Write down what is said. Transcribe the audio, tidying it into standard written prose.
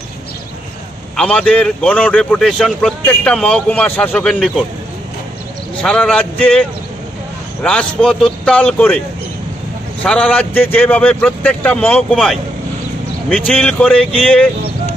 আমাদের গণডেপুটেশন প্রত্যেকটা মহকুমা শাসকের নিকট সারা রাজ্যে রাজপথ উত্তাল করে সারা রাজ্যে যেভাবে প্রত্যেকটা মহকুমায় মিছিল করে গিয়ে।